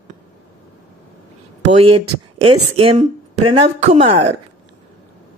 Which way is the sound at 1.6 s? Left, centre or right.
Right.